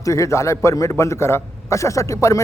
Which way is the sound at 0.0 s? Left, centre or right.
Left.